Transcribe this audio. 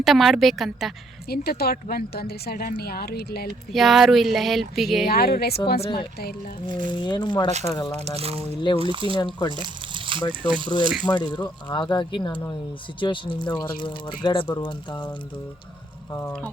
ಎಂತ ಮಾಡಬೇಕಂತ? ಎಂತ ಥಾಟ್ ಬಂತು ಅಂದ್ರೆ ಸಡನ್ ಯಾರು ಇಲ್ಲ ಹೆಲ್ಪ್? ಯಾರು ಇಲ್ಲ ಹೆಲ್ಪಿಗೆ. ಯಾರು ರೆಸ್ಪಾನ್ಸ್ ಮಾಡ್ತಾ ಇಲ್ಲ. ಏನು ಮಾಡೋಕ್ಕಾಗಲ್ಲ, ನಾನು ಇಲ್ಲೇ ಉಳಿತೀನಿ ಅಂದ್ಕೊಂಡೆ. ಬಟ್ ಒಬ್ಬರು ಹೆಲ್ಪ್ ಮಾಡಿದರು. ಹಾಗಾಗಿ ನಾನು ಈ ಸಿಚುವೇಶನಿಂದ ಹೊರಗಡೆ ಬರುವಂಥ ಒಂದು.